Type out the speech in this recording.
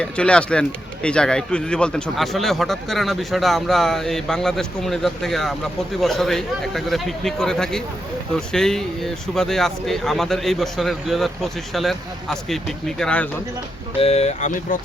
চলে আসলেন এই জায়গায়, একটু যদি বলতেন সব। আসলে হঠাৎ করে না বিষয়টা, আমরা এই বাংলাদেশ কমিউনিটি থেকে আমরা প্রতি বছরেই একটা করে পিকনিক করে থাকি। তো সেই সুবাদে আজকে আমাদের এই বছরের 2025 সালের আজকে এই পিকনিকের আয়োজন। আমি